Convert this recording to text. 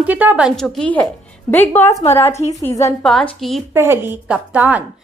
अंकिता बन चुकी है big boss Marathi season 5 की पहली कप्तान।